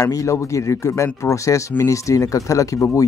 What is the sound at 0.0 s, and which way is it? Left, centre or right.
Speech, left.